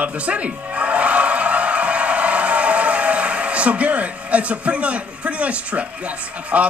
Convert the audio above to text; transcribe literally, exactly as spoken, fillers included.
Of the city. So Garrett, it's a pretty nice, pretty nice trip. Yes, absolutely. Uh,